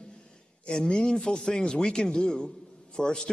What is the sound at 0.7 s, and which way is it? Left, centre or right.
Speech, centre.